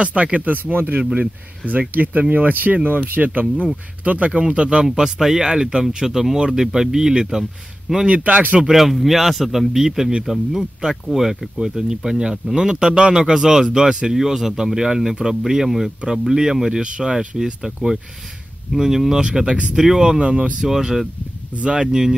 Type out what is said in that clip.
Так это смотришь, блин, из-за каких-то мелочей, ну вообще там, ну, кто-то кому-то там постояли, там что-то морды побили, там, ну не так, что прям в мясо, там, битами, там, ну такое какое-то непонятно. Ну тогда оно казалось, да, серьезно, там реальные проблемы решаешь, весь такой, ну немножко так стрёмно, но все же заднюю не